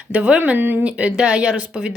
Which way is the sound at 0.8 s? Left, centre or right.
Right.